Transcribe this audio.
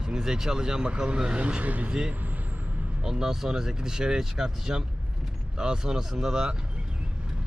Şimdi Zeki alacağım, bakalım özlemiş mi bizi. Ondan sonra Zeki dışarıya çıkartacağım. Daha sonrasında da